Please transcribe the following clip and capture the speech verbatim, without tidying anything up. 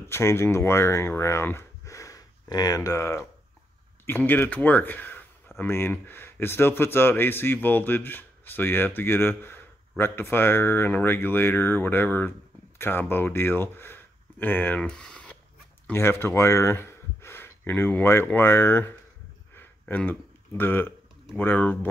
Changing the wiring around, and uh, you can get it to work. I mean, it still puts out A C voltage, so you have to get a rectifier and a regulator, whatever combo deal, and you have to wire your new white wire and the, the whatever.